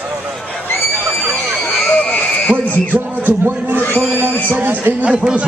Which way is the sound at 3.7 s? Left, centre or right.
Left.